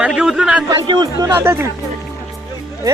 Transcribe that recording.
पालखी उचलून आण, पालखी उचलून आण त्याची.